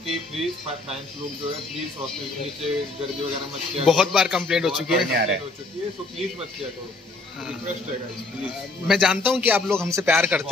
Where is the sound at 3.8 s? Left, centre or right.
Centre.